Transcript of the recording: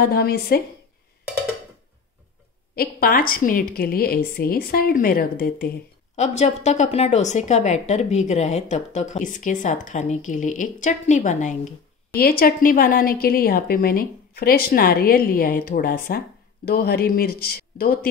बाद हम इसे एक 5 मिनट के लिए ऐसे ही साइड में रख देते हैं। अब जब तक अपना डोसे का बैटर भीग रहा है तब तक हम इसके साथ खाने के लिए एक चटनी बनाएंगे। ये चटनी बनाने के लिए यहाँ पे मैंने फ्रेश नारियल लिया है थोड़ा सा, 2 हरी मिर्च, 2-3।